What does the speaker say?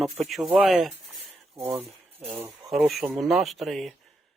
Почуває, он в хорошому настрої.